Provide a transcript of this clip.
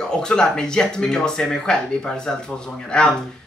Jag har också lärt mig jättemycket av att se mig själv i Paradise Hotel 2 säsongen är att